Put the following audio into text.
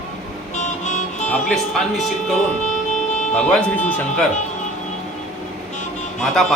आपले स्थान निश्चित करून भगवान श्री शिवशंकर माता.